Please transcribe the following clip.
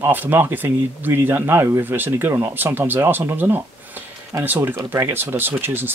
Aftermarket thing, you really don't know if it's any good or not. Sometimes they are, sometimes they're not. And it's already got the brackets for the switches.